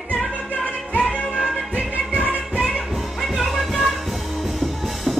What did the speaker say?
Never gonna tell you everything I gotta tell you. I know I gotta.